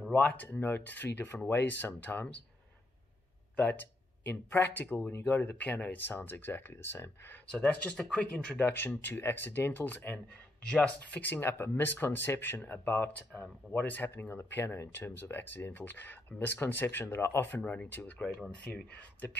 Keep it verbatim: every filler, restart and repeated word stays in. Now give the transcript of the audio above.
Write a note three different ways sometimes, but in practical, when you go to the piano, it sounds exactly the same. So that's just a quick introduction to accidentals and just fixing up a misconception about um, what is happening on the piano in terms of accidentals, a misconception that I often run into with grade one theory. The